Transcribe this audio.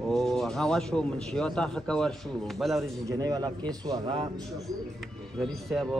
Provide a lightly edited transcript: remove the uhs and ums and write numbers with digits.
او هغه وشو، منشیات هغه کور شو. بله ورځ جنۍ والا کیس و، هغه ظریف صاحب.